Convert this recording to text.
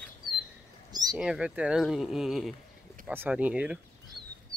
Quem é veterano em passarinheiro.